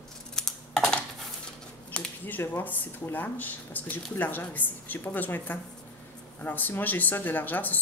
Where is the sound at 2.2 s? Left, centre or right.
Left.